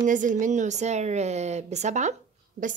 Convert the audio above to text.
نازل منه سعر ب7 بس.